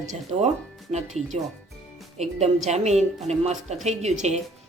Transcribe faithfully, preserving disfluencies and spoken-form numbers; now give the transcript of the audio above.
જતો નથી. જો, એકદમ જામીન અને મસ્ત થઈ ગયું છે.